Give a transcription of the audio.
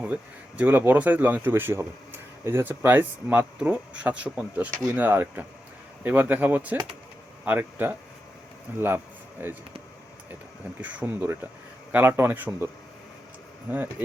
হবে, যেগুলো বড় সাইজ লং একটু বেশি হবে। এই যে হচ্ছে প্রাইস মাত্র 750, কুইনার আরেকটা। এবার দেখাবো হচ্ছে আরেকটা লাভ। এই যে এটা দেখেন কি সুন্দর, এটা কালারটা অনেক সুন্দর। হ্যাঁ।